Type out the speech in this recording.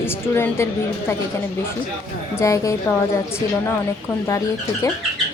স্টুডেন্টদের ভিড় থাকে এখানে বেশি, জায়গায় পাওয়া যাচ্ছিল না। অনেকক্ষণ দাঁড়িয়ে থেকে।